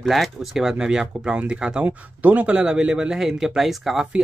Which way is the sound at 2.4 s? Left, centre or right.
Centre.